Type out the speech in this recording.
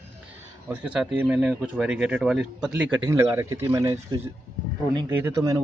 और उसके साथ ही मैंने कुछ वेरीगेटेड वाली पतली कटिंग लगा रखी थी, मैंने इसकी प्रूनिंग की थी तो मैंने।